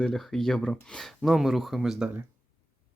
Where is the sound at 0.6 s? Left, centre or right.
Left.